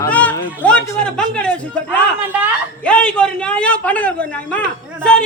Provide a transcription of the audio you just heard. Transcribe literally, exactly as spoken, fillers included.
Road வர பங்கடை வச்சு சொல்றியா? ஆமாண்டா. ஏழைக்கு ஒரு நியாயம், பணக்காரருக்கு ஒரு நியாயமா? சரி.